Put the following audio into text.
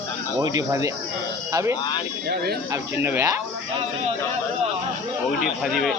1.10. అవి చిన్నవే. 1.10.